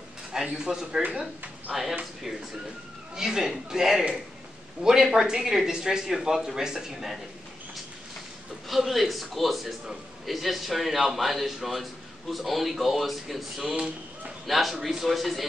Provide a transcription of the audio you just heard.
And you feel superior to them? I am superior to them. Even better. What in particular distressed you about the rest of humanity? The public school system is just churning out mindless drones whose only goal is to consume natural resources and